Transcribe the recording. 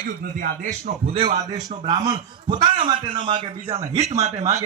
જ નથી. આ દેશનો ભૂદેવ, આ દેશનો બ્રાહ્મણ પોતાના માટે ન માગે, બીજાના હિત માટે માગે.